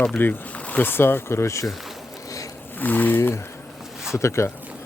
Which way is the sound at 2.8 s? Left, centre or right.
Left.